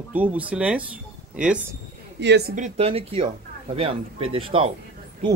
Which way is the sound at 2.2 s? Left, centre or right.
Right.